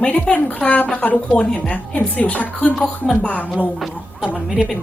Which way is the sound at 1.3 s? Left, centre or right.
Left.